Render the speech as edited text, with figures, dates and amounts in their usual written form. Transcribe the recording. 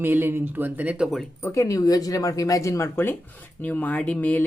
ಮೇಲೆ ನಿಂತು ಅಂತಲೇ ತಗೊಳ್ಳಿ. ಓಕೆ, ನೀವು ಯೋಚನೆ ಮಾಡ್ಕೊ, ಇಮ್ಯಾಜಿನ್ ಮಾಡ್ಕೊಳ್ಳಿ, ನೀವು ಮಾಡಿ ಮೇಲೆ.